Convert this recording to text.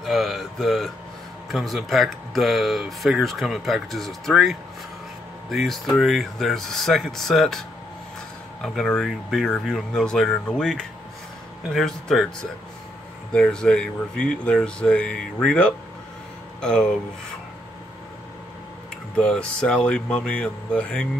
The figures come in packages of three. These three. There's a second set. I'm going to be reviewing those later in the week. And here's the third set. There's a review. There's a read up of the Sally Mummy and the Hangman.